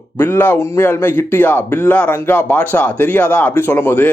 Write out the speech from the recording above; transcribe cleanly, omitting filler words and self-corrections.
பில்லா உண்மையாலுமே ஹிட்டியா, பில்லா ரங்கா பாட்ஷா தெரியாதா அப்படின்னு சொல்லும்போது.